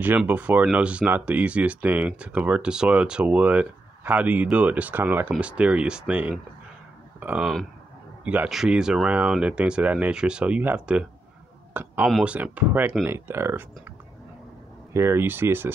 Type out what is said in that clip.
Gym before knows it's not the easiest thing to convert the soil to wood. How do you do it? It's kind of like a mysterious thing. You got trees around and things of that nature, so you have to almost impregnate the earth. Here you see it's a